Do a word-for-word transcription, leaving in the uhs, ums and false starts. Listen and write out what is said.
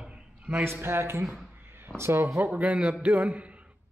Nice packing. So what we're gonna end up doing